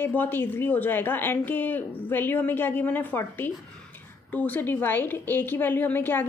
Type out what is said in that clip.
बहुत ईजिली हो जाएगा। एन के वैल्यू हमें क्या गिवन है 40, 2 से डिवाइड, ए की वैल्यू हमें क्या।